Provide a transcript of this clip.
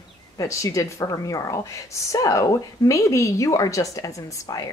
that she did for her mural. So maybe you are just as inspired.